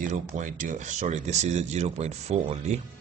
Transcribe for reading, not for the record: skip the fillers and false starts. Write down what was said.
Sorry, this is 0.4 only.